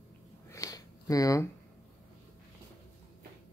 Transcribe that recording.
Yeah.